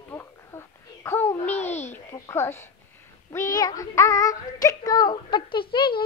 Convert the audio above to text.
Call me because we are to go, but the.